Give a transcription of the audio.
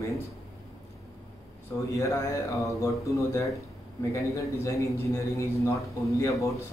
So here I got to know that mechanical design engineering is not only about